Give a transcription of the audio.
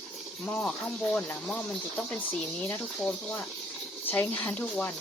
หม้อข้างบนนะหม้อมันจะต้องเป็นสีนี้นะทุกคนเพราะว่า ใช้งานทุกวัน